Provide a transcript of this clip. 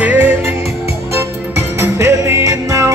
Ele não.